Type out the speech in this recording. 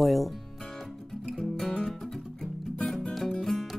Oil.